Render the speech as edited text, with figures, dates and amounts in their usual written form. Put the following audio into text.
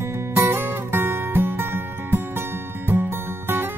(no speech)